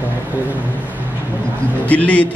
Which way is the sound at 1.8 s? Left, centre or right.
Centre.